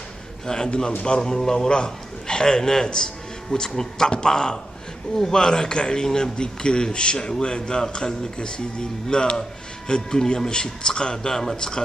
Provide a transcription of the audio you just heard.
عندنا البر من اللورا، الحانات، وتكون طابا وبارك علينا بديك الشعوذة. قال لك اسيدي لا، هاد الدنيا ماشي تقاضى ما تقاضى.